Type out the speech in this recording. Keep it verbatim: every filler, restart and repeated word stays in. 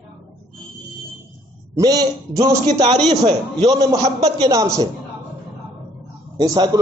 में जो उसकी तारीफ है यौम मोहब्बत के नाम से। इंसाइक्लो।